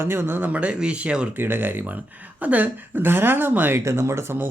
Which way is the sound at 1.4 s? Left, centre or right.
Right.